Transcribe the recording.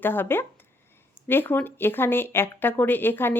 হবে। দেখুন, এখানে একটা করে এখানে।